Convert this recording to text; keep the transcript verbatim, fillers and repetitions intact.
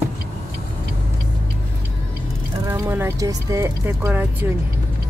Rămân aceste decorațiuni.